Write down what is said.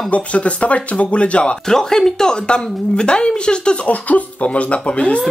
Go przetestować, czy w ogóle działa. Trochę mi to tam, wydaje mi się, że to jest oszustwo, można powiedzieć, z tym.